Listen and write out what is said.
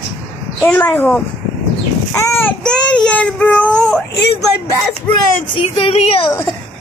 In my home. Hey, Daniel, bro, he's my best friend. He's a real.